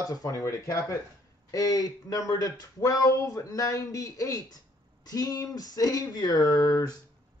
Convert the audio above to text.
That's a funny way to cap it. A number to 1298, Team Saviors.